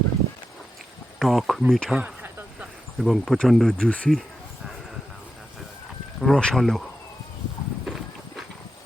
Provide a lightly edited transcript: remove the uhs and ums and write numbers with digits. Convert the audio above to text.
টক, মিঠা এবং প্রচণ্ড জুসি, রসালো।